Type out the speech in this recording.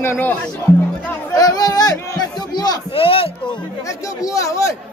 Non, non. Eh, ouais, ouais, tanbou a. Eh, tanbou a, ouais.